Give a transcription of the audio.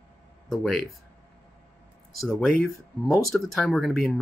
The wave. So the wave, most of the time we're going to be in